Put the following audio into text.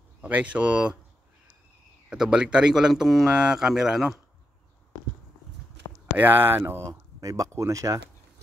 Okay, so ito, baliktarin ko lang tong camera, no. Ayan, oh, may backhoe na siya.